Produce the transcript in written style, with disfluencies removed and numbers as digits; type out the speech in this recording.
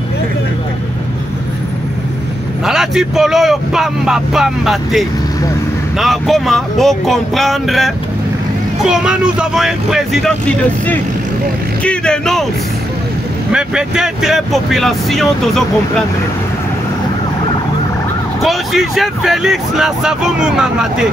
Nalati polo oyo pamba pamba te. Nakoma bocomprendre comment nous avons un président qui décide, qui dénonce, mais peut-être population tozo comprendre. Kojuge Félix na savon munganga te.